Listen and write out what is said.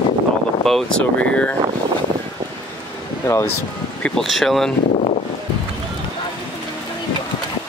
All the boats over here. Got all these people chilling.